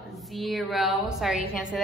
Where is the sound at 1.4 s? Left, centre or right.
Left.